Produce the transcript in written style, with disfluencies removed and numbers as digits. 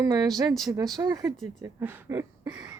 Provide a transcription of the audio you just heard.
Думаю, женщина, что вы хотите?